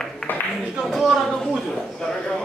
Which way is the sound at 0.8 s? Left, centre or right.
Centre.